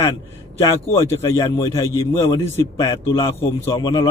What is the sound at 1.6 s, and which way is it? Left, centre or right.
A man's voice, centre.